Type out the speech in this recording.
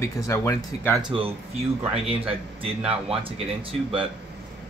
Because I got into a few grind games I did not want to get into, but